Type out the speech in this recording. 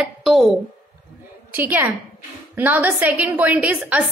तो ठीक है। Now the second point is a